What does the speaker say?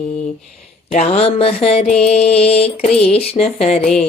Rama Hare Krishna Hare.